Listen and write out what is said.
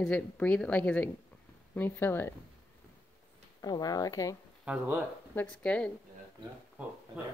Is it breathe? Like, is it? Let me feel it. Oh, wow, okay. How's it look? Looks good. Yeah. Cool.